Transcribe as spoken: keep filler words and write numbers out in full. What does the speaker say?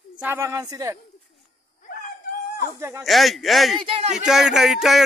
চা বাগান সিলেট। এই এই, ইটাই না, ইটাই।